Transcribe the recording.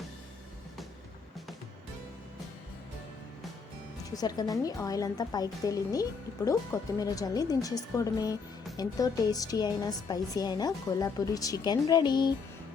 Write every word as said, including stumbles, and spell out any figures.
చూసారు కదండి, ఆయిల్ అంతా పైకి తేలింది. ఇప్పుడు కొత్తిమీర జల్లి దించేసుకోవడమే. ఎంతో టేస్టీ అయిన స్పైసీ అయిన కోల్హాపూరి చికెన్ రెడీ.